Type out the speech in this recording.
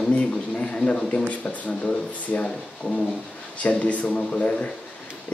Amigos, né? Ainda não temos patrocinador oficial, como já disse o meu colega.